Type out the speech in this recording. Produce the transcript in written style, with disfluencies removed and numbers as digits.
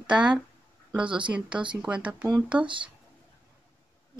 Los 250 puntos.